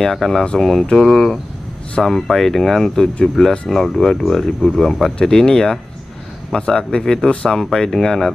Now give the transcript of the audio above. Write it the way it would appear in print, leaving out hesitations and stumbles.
Ini akan langsung muncul sampai dengan 17.02.2024. Jadi ini ya, masa aktif itu sampai dengan.